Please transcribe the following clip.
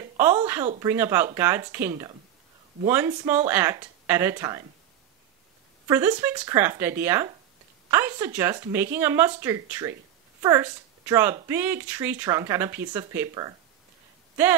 All help bring about God's kingdom, one small act at a time. For this week's craft idea, I suggest making a mustard tree. First, draw a big tree trunk on a piece of paper. Then